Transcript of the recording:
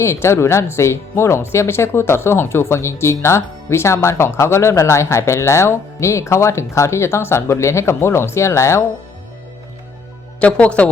นี่เจ้าดูนั่นสิมู่หลงเซี่ยไม่ใช่คู่ต่อสู้ของชูเฟิงจริงๆนะ วิชามารของเขาก็เริ่มละลายหายไปแล้ว นี่เขาว่าถึงคราวที่จะต้องสอนบทเรียนให้กับมู่หลงเซี่ยแล้ว เจ้าพวกส